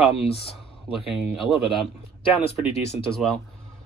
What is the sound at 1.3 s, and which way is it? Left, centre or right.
Speech, centre.